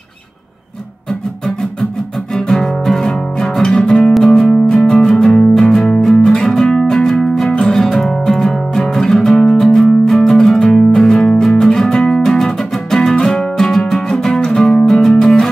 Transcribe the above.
(no speech)